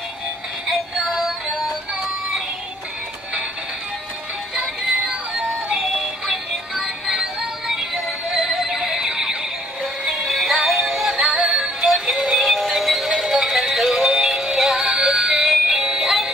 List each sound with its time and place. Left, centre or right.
0.7 s synthetic singing: centre
5.8 s synthetic singing: centre
10.2 s synthetic singing: centre
11.1 s synthetic singing: centre
12.4 s music: centre